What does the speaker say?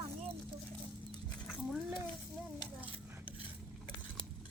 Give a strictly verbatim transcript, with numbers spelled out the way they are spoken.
முள்ளு.